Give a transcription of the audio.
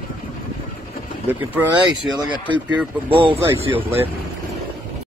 Looking for an Asil. I got two pure bulls Asils left.